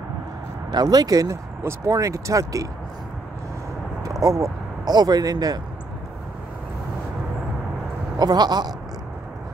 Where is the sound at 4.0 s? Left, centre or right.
Right.